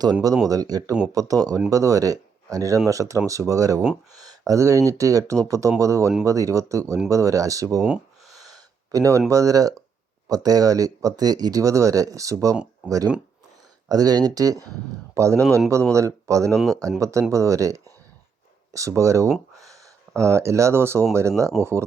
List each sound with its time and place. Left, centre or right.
0.0 s speech: right
7.8 s speech: centre
8.3 s gasp: right
9.3 s speech: right
13.8 s a man's voice: right
16.5 s speech: centre
17.0 s speech: right
19.5 s a sound: right
21.1 s speech: right